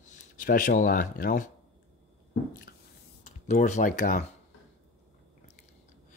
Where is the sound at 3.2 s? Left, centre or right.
Left.